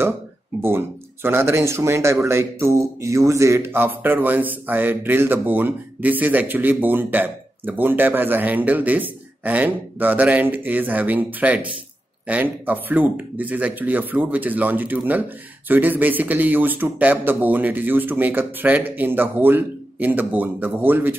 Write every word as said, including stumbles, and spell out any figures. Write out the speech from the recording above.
The bone. So another instrument I would like to use it after once I drill the bone. This is actually bone tap. The bone tap has a handle, this, and the other end is having threads and a flute. This is actually a flute which is longitudinal. So it is basically used to tap the bone. It is used to make a thread in the hole in the bone, the hole which